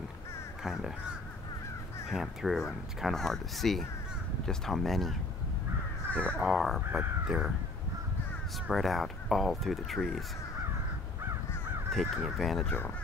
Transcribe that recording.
Kind of pan through, and it's kind of hard to see just how many there are, but they're spread out all through the trees, taking advantage of them.